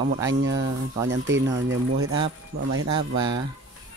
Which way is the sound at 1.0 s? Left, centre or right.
Right.